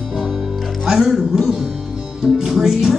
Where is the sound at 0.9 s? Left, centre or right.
Centre.